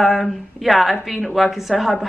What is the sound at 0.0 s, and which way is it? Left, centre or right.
A woman's voice, centre.